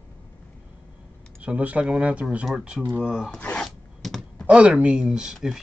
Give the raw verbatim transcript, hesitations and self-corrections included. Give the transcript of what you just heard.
So it looks like I'm gonna have to resort to, uh, other means, if